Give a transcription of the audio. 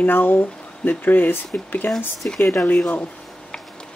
Now the dress, it begins to get a little.